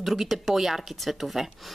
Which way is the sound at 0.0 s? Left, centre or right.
Centre.